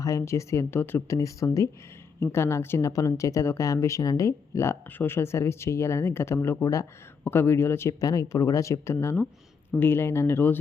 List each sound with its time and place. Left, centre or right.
0.0 s a woman's voice: left
8.0 s a woman's voice: left